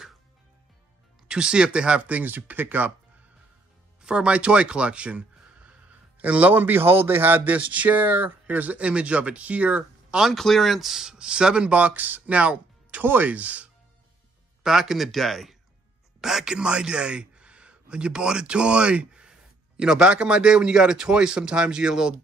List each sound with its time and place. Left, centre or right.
1.2 s speech: centre
4.0 s a man's voice: centre